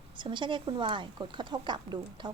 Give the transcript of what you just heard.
Summation x คูณ y กดเข้าเท่ากับดูเท่า